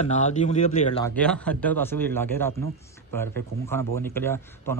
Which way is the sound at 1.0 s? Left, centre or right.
Centre.